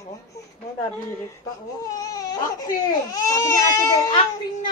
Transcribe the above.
Oh, nabirit pa, oh. Acting! Sabi ni Ate Bel, acting na.